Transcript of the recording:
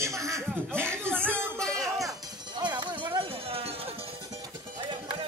Mais rápido. É de samba!